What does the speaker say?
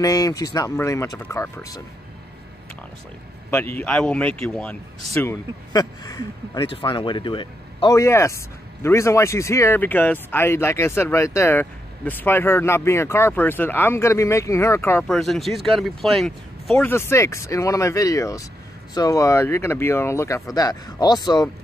Name, she's not really much of a car person, honestly. But I will make you one soon. I need to find a way to do it. Oh yes, the reason why she's here, because like I said right there, despite her not being a car person, I'm gonna be making her a car person. She's gonna be playing Forza 6 in one of my videos. So you're gonna be on the lookout for that. Also,